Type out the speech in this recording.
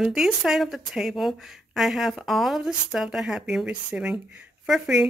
On this side of the table, I have all of the stuff that I have been receiving for free.